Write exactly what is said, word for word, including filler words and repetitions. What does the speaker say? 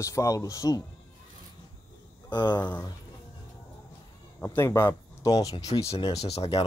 Follow the suit. Uh, I'm thinking about throwing some treats in there since I got